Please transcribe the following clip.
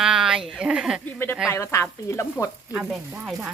พี่ไม่ได้ไปมา3 ปีแล้วหมด แบ่งได้นะ